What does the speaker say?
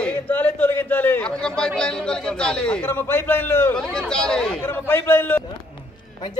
తొలగించాలి, తొలగించాలి. అక్రమ పైప్ లైన్లు తొలగించాలి. అక్రమ పైప్ లైన్లు తొలగించాలి. అక్రమ పైప్ లైన్లు.